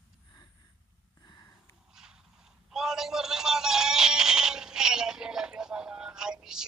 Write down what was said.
Morning, morning, morning. I love you, Mama. I miss you.